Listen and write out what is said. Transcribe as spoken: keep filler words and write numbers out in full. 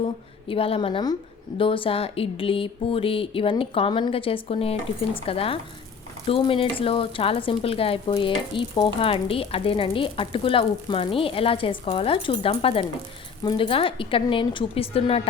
ఇవాళ మనం దోశ, ఇడ్లీ, పూరి ఇవన్నీ కామన్గా చేసుకునే టిఫిన్స్ కదా. టూ మినిట్స్లో చాలా సింపుల్గా అయిపోయే ఈ పోహా అండి, అదేనండి అటుకుల ఉప్మాని ఎలా చేసుకోవాలో చూద్దాం పదండి. ముందుగా ఇక్కడ నేను చూపిస్తున్న.